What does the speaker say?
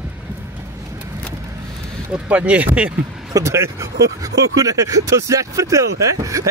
Odpadni. To je, ne, to si děláš prdel, ne?